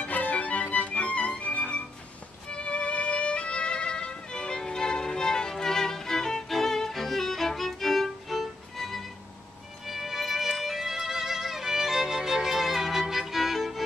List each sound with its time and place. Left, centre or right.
0.0 s music: left; by 10.5 s centre
10.6 s violin: centre